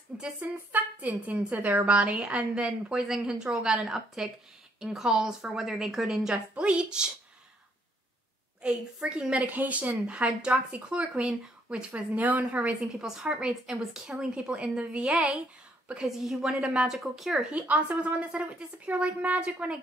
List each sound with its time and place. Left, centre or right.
0.4 s a woman's voice: right
1.9 s speech: right
3.0 s a woman's voice: centre
6.3 s speech: right
8.6 s a woman's voice: centre
12.8 s a woman's voice: centre
13.7 s a woman's voice: centre
14.0 s speech: centre
16.0 s a woman's voice: centre
16.5 s speech: right
16.8 s a woman's voice: centre
17.5 s a woman's voice: right